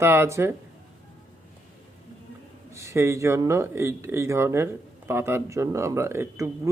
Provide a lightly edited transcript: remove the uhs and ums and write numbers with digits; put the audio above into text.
আছে, সেই জন্য এই ধরনের পাতার জন্য আমরা একটু ব্লু।